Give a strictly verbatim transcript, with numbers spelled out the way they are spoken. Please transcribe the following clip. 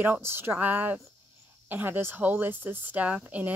We don't strive and have this whole list of stuff and